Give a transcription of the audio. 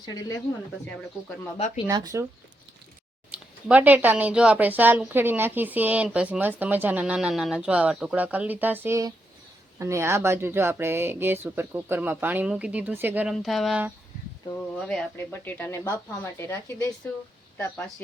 છેડી લેવું અને પછી આપણે કુકરમાં બાફી નાખશું. બટેટાની જો આપણે સાલ ઉખેડી નાખી છે અને પછી મસ્ત મજાના નાના નાના જો આવા ટુકડા કરી લીધા છે. અને આ બાજુ જો આપણે ગેસ ઉપર કુકરમાં પાણી મૂકી દીધું છે ગરમ થવા. તો હવે આપણે બટેટાને બાફવા માટે રાખી દઈશું. તા પાછી.